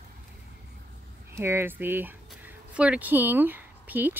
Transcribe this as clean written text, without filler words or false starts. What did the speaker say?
Here's the Florida King peach.